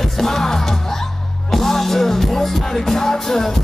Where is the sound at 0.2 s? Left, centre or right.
Centre.